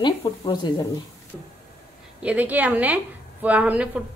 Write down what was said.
Food processor में। ये देखिए हमने फूड।